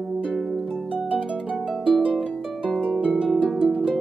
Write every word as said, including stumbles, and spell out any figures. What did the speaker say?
(no speech)